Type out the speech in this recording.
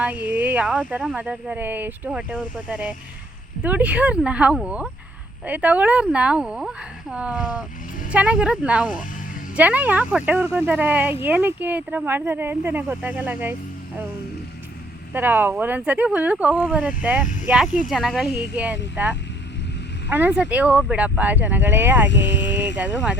ಯಾವ ಥರ ಮಾತಾಡ್ತಾರೆ, ಎಷ್ಟು ಹೊಟ್ಟೆ ಉರ್ಕೋತಾರೆ. ದುಡಿಯೋರು ನಾವು, ತಗೊಳ್ಳೋರು ನಾವು, ಚೆನ್ನಾಗಿರೋದು ನಾವು. ಜನ ಯಾಕೆ ಹೊಟ್ಟೆ ಉರ್ಕೊತಾರೆ, ಏನಕ್ಕೆ ಈ ಥರ ಮಾಡ್ತಾರೆ ಅಂತಲೇ ಗೊತ್ತಾಗಲ್ಲ ಗೈಸ್. ಥರ ಒಂದೊಂದು ಸತಿ ಫುಲ್ ಕೋಪ ಬರುತ್ತೆ, ಯಾಕೆ ಈ ಜನಗಳು ಹೀಗೆ ಅಂತ. ಒಂದೊಂದು ಸತಿ ಓ ಬಿಡಪ್ಪ, ಜನಗಳೇ ಹಾಗೆ ಹೇಗಾದರೂ ಮಾತಾಡ್ತಾರೆ.